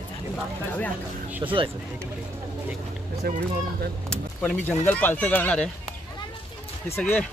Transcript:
कसं जायचं? पण मी जंगल पालथं घालणार आहे. हे सगळे.